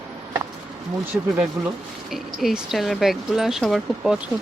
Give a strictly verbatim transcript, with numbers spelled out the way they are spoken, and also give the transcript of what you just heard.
Moon শেপের ব্যাগগুলো। এই স্টাইলের ব্যাগগুলো সবার খুব পছন্দ।